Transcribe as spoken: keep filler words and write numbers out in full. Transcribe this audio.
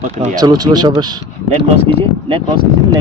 हाँ, चलो चलो शाबाश। लेग क्रॉस कीजिए, लेग क्रॉस कीजिए।